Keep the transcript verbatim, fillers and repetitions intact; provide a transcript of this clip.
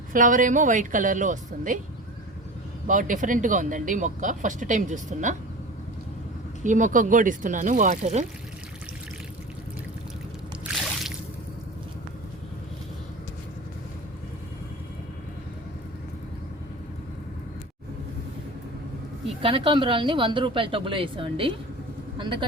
Flower ఏమో white కలర్లో వస్తుంది. బాగా డిఫరెంట్గా ఉందండి మొక్క, ఫస్ట్ టైం చూస్తున్నా. ఈ మొక్కకు కూడా ఇస్తున్నాను వాటరు. ఈ కనకాంబరాలని వంద రూపాయల టబ్బులో వేసామండి. అందుకని.